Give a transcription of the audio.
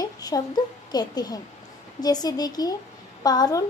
शब्द कहते हैं। जैसे देखिए, पारुल।